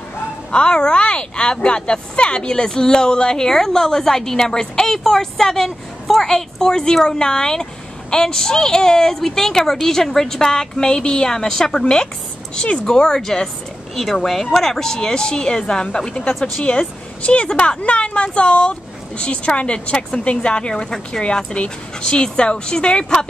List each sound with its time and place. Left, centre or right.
0.5 s speech: centre
17.2 s speech: left